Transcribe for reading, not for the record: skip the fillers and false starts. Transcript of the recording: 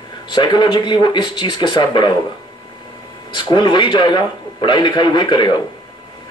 Psychologically वो इस चीज के साथ बड़ा होगा। स्कूल वही जाएगा, पढ़ाई लिखाई वही करेगा वो।